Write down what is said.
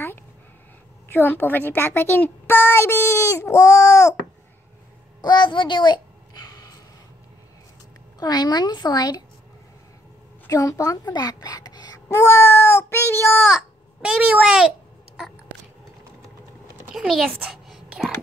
Jump over the backpack and babies! Whoa! Let's do it. Climb on the slide. Jump on the backpack. Whoa! Baby up! Baby way! Let me just get out.